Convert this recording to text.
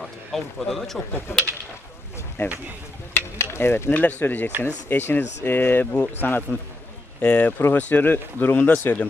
Avrupa'da da çok popüler. Evet. Evet, neler söyleyeceksiniz? Eşiniz bu sanatın profesörü durumunda söylüyorum.